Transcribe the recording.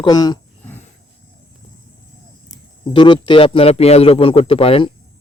এরকম দূরত্বে আপনারা পেঁয়াজ রোপণ করতে পারেন।